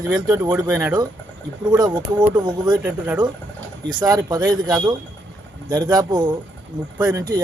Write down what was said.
వేలతోటి ఓడిపోయినాడు. ఇప్పుడు కూడా ఒక ఓటు ఒక ఓటు అంటున్నాడు. ఈసారి 15 కాదు, దరిదాపు 30 నుంచి.